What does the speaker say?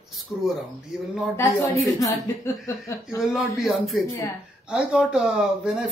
screw around. He will not be That's what he will unfaithful. not do. He will not be unfaithful. Yeah. I thought when I